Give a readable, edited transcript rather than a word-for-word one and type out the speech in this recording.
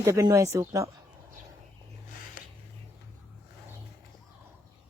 จะเป็นหน่วยสุกเนาะ